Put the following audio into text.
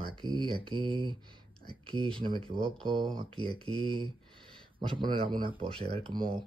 Aquí, aquí, aquí, si no me equivoco, aquí, aquí. Vamos a poner alguna pose, a ver cómo.